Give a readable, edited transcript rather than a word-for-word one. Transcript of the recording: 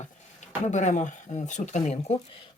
Ми беремо всю тканинку.